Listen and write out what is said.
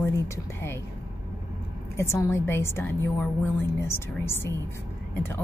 To pay. It's only based on your willingness to receive and to